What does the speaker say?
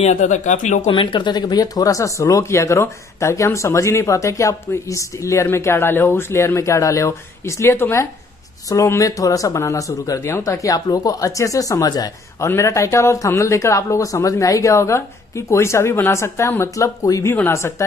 आता था। काफी लोग कमेंट करते थे कि भैया थोड़ा सा स्लो किया करो ताकि हम समझ ही नहीं पाते कि आप इस लेयर में क्या डाले हो, उस लेयर में क्या डाले हो। इसलिए तो मैं स्लो में थोड़ा सा बनाना शुरू कर दिया हूं ताकि आप लोगों को अच्छे से समझ आए। और मेरा टाइटल और थंबनेल देखकर आप लोगों को समझ में आ ही गया होगा कि कोई सा भी बना सकता है, मतलब कोई भी बना सकता है।